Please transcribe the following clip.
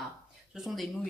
Ce sont des nouilles.